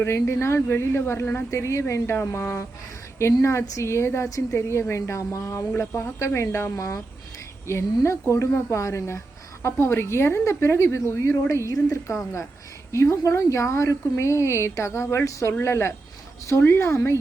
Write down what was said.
2 நாள் வெளியில் வரலன்னா தெரிய வேண்டாமா? என்னாச்சு ஏதாச்சுன்னு தெரிய வேண்டாமா? அவங்கள பார்க்க வேண்டாமா? என்ன கொடுமை பாருங்க. அப்போ அவர் இறந்த பிறகு இவங்க உயிரோடு இருந்திருக்காங்க. இவங்களும் யாருக்குமே தகவல் சொல்லலை. சொல்லாமல்.